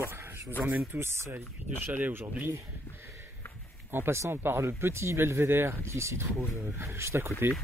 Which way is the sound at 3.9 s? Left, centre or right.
Right.